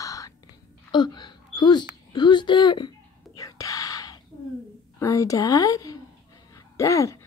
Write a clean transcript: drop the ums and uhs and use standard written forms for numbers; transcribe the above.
Oh, who's there? Your dad. My dad? Dad,